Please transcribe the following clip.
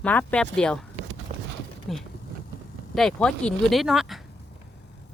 มาแป๊บเดียว นี่ ได้พอกินอยู่เด้เนาะ